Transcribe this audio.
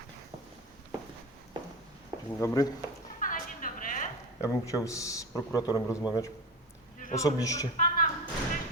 Dzień dobry. Pana dzień dobry. Ja bym chciał z prokuratorem rozmawiać. Osobiście. Pana.